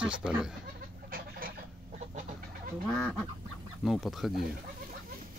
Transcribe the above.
Стали. Ну, подходи.